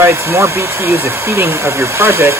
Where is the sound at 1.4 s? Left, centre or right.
Right.